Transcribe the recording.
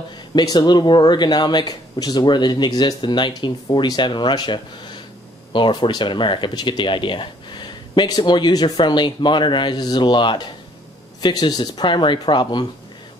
Makes it a little more ergonomic, which is a word that didn't exist in 1947 Russia, or 47 America, but you get the idea. Makes it more user-friendly, modernizes it a lot, fixes its primary problem.